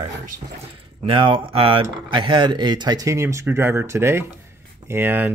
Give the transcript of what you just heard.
Now, I had a titanium screwdriver today, and